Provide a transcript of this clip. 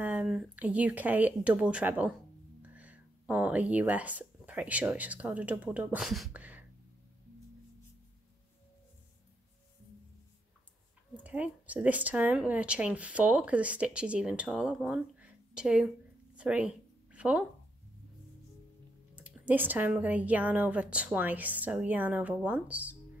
A UK double treble, or a US, I'm pretty sure it's just called a double double. Okay, so this time I'm going to chain 4 because the stitch is even taller. 1, 2, 3, 4. This time we're going to yarn over twice, so yarn over once.